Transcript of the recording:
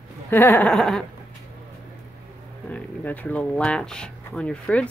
Alright, you got your little latch on your fridge.